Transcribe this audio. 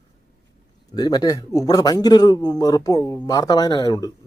ഇത് മറ്റേ ഇവിടുത്തെ ഭയങ്കര ഒരു വാർത്താ വായനക്കാരുണ്ട്.